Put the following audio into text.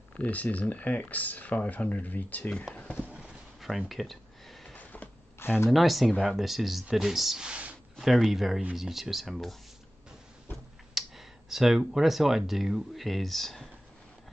This is an X500 V2 frame kit. And the nice thing about this is that it's very, very easy to assemble. So what I thought I'd do is